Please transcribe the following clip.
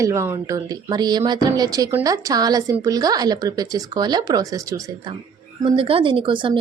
నిల్వ ఉంటుంది. మరి ఏమాత్రం లేట్ చేయకుండా చాలా సింపుల్గా ఎలా ప్రిపేర్ చేసుకోవాలో ప్రాసెస్ చూసేద్దాం. ముందుగా దీనికోసం